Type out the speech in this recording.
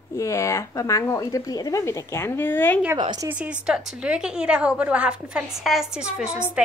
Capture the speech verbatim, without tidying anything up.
Ja, hvor mange år Ida bliver, det vil vi da gerne vide, ikke? Jeg vil også lige sige stort tillykke, Ida. Håber, du har haft en fantastisk fødselsdag.